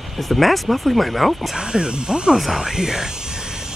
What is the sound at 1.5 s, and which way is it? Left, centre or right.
Speech, right.